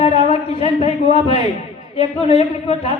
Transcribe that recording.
રાવળ કિશનભાઈ ગોવાભાઈ 101 રૂપિયો.